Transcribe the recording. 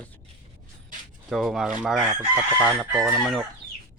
Ito, umaga-umaga, napagpatuka na po ako ng manok.